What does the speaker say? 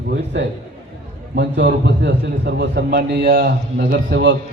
भोईर साहेब, मंचावर उपस्थित असलेले सर्व सन्माननीय नगरसेवक.